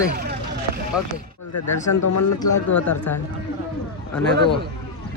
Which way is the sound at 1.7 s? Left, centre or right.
Left.